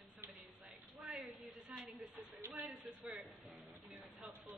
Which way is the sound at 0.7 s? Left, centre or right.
Centre.